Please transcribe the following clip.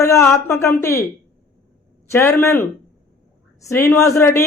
ఆత్మ committee chairman Srinivasa Reddy.